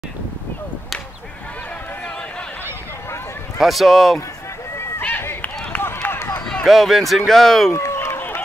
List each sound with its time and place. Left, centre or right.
3.5 s speech: centre
5.0 s run: left
6.0 s a sound: left
6.6 s speech: centre
7.7 s run: left